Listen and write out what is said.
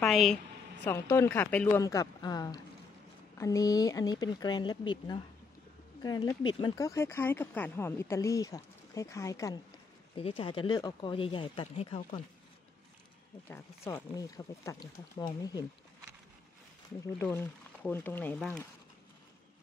ไปสองต้นค่ะ ไปรวมกับ อันนี้เป็น Grand Rabbit เนาะ Grand Rabbit มันก็คล้ายๆกับกาดหอมอิตาลีค่ะ คล้ายๆกัน เดี๋ยวเจ๊จ๋าจะเลือกเอากอใหญ่ๆตัดให้เขาก่อน เจ๊จ๋าก็สอดมีดเข้าไปตัดนะคะ มองไม่เห็น ไม่รู้โดนโคนตรงไหนบ้าง